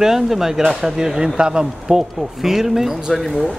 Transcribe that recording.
Grande, mas graças a Deus a gente estava um pouco firme. Não desanimou.